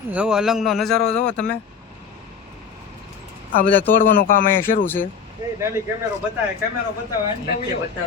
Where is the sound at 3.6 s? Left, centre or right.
Centre.